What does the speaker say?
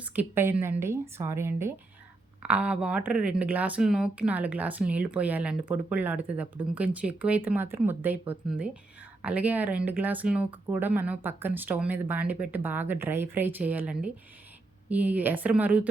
Skip అయిందండి, sorry అండి. ఆ వాటర్ 2 గ్లాసులు నూకి 4 గ్లాసులు నీళ్లు పోయాలండి. పొడి పొడిలాడుతుంది అప్పుడు. ఇంకొంచెం ఎక్కువైతే మాత్రం ముద్దయిపోతుంది. అలాగే ఆ 2 గ్లాసుల నూక కూడా మనం పక్కన స్టవ్ మీద బాండి పెట్టి బాగా డ్రై ఫ్రై చేయాలండి. ఈ ఎసరు మరుగుతూ.